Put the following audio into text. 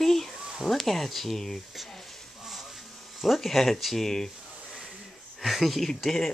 Look at you. Look at you. You did it.